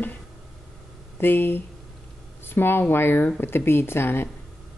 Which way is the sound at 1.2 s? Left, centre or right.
Left.